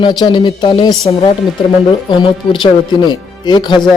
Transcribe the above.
दिनाच्या निमित्ताने सम्राट मित्रमंडळ अहमदपूरच्या वतीने 1000.